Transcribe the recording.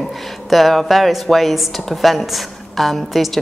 There are various ways to prevent these